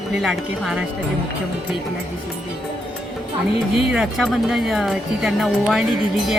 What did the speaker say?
आपले लाडके महाराष्ट्राचे मुख्यमंत्री एकनाथजी शिंदे आणि जी रक्षाबंधनची त्यांना ओवाळणी दिलेली.